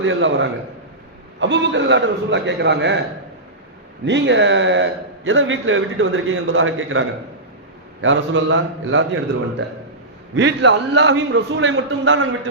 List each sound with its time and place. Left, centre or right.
0.0 s a man's voice: right
4.0 s a man's voice: right
8.0 s a man's voice: right
10.3 s a man's voice: right